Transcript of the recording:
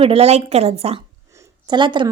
व्हिडिओला लाईक करत जा. चला तर.